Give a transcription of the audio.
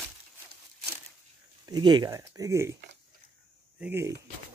Peguei, galera. Peguei. Peguei.